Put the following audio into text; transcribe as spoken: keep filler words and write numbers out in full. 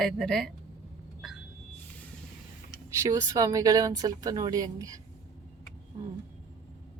ಇದ್ದಾರೆ ಶಿವಸ್ವಾಮಿಗಳೇ. ಒಂದ್ ಸ್ವಲ್ಪ ನೋಡಿ ಹಂಗೆ. ಹ್ಮ್.